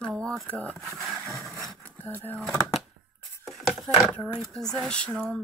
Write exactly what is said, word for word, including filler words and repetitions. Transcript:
Lock up. That out. I have to reposition them.